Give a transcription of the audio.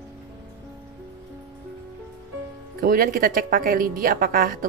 Kemudian kita cek pakai lidi apakah